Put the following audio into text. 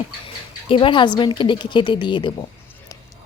এবার হাজব্যান্ডকে ডেকে খেতে দিয়ে দেবো।